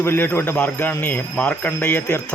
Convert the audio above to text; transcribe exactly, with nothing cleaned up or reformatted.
వెళ్ళేటువంటి మార్గాన్ని మార్కండేయ తీర్థ.